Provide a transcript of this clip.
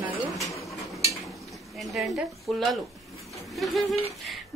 ఏంటంటే పుల్లలు.